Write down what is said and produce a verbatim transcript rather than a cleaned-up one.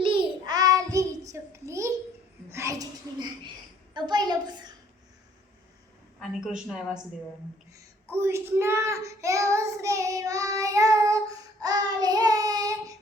आली चकली, काय चकली नाही पहिल्यापासून. आणि कृष्णाय वासुदेवाय म्हण. कृष्णा वासुदेवाय आले.